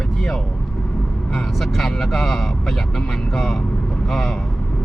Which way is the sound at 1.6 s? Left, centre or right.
Centre.